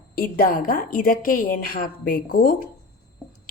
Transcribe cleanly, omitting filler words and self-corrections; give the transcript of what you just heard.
ಇದ್ದಾಗ ಇದಕ್ಕೆ ಏನು ಹಾಕಬೇಕು?